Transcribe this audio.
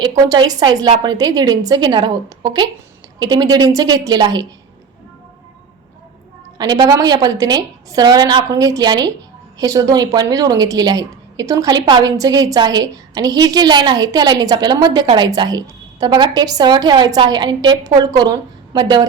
39 साईजला आपण इथे 1.5 इंच घेणार आहोत. ओके, इथे मी 1.5 इंच घेतलेला आहे. आणि बघा मग या पद्धतीने सरळ लाईन आखून घेतली आणि हे सुद्धा दोन्ही पॉईंट मी जोडून घेतलेले आहेत. इथून खाली 0.25 इंच घ्यायचं आहे आणि ही जी लाईन आहे त्या लाईनीचा आपल्याला मध्य काढायचा आहे. तर बघा, टेप सरळ ठेवायचा आहे आणि टेप फोल्ड करून मध्यावर.